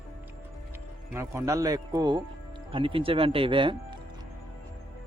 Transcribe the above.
మన కొండల్లో ఎక్కువ కనిపించేవి అంటే ఇవే.